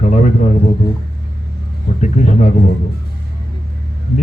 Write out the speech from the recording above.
ಕಲಾವಿದರಾಗ್ಬೋದು, ಒಬ್ಬ ಟೆಕ್ನಿಷಿಯನ್ ಆಗ್ಬೋದು.